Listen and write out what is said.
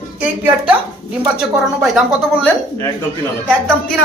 এই পেয়ারটা ডিম বাচ্চা করানো ভাই, দাম কত বললেন? একদম 3000। একদম 3।